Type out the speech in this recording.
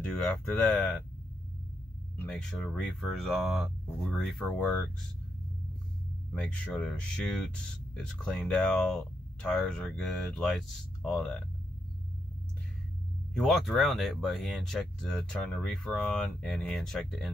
Do after that, make sure the reefer's on, reefer works, make sure the chutes is cleaned out, tires are good, lights, all that. He walked around it, but he didn't check to turn the reefer on, and he didn't check the